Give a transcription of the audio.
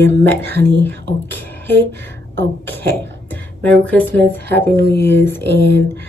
Met, honey. Okay. Okay. Merry Christmas, Happy New Year's, and